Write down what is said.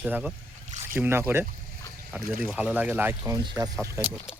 থাকো স্কিপ না করে। আর যদি ভালো লাগে like, comment, share, subscribe করো।